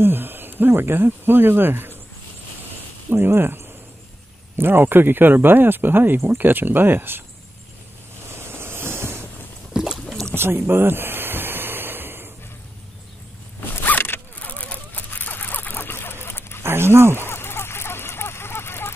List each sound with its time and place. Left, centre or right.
0.0 s speech: right
3.1 s speech: right
8.4 s vehicle: right
10.0 s boat: centre
10.3 s a sound: right
13.8 s zipper: left
14.5 s rodents: left
16.6 s speech: right
17.3 s a sound: left